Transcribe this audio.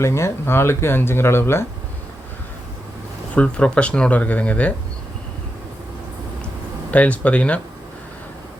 இல்லைங்க, 4க்கு 5ங்கிற அளவில் ஃபுல் ப்ரொஃபஷனலோட இருக்குதுங்க இது. டைல்ஸ் பார்த்தீங்கன்னா.